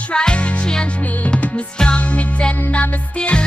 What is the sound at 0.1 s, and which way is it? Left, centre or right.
Music, centre.